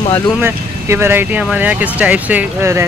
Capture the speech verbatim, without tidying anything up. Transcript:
मालूम है कि वैरायटी हमारे यहाँ किस टाइप से।